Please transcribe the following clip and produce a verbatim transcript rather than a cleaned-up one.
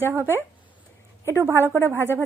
হবে। একটু ভালো করে ভাজা ভাজা।